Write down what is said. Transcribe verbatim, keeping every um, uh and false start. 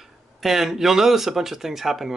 And you'll notice a bunch of things happen when